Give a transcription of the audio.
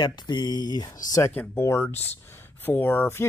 Kept the second boards for future.